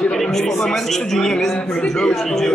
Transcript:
Acho que faltou mais atitude minha mesmo no primeiro jogo, de